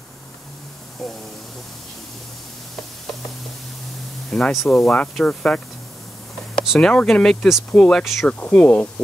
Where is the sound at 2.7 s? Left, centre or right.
Centre.